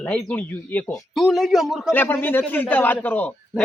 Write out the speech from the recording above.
લઈ કોણ ગયું એકો? તું લઈ ગયો મૂર્ખ. એટલે પણ મેં નથી લીધા, વાત કરો.